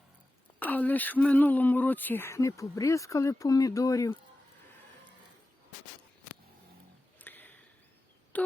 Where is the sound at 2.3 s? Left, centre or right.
Left.